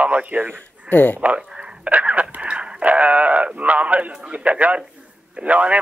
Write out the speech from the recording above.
مامەڵ دروست دەکات لەوانەیە.